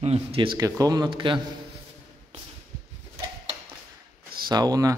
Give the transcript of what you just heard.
Детская комнатка. Сауна.